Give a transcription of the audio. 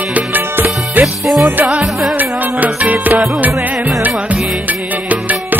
දෙපොදාට අහසේ තරු රෑන වගේ.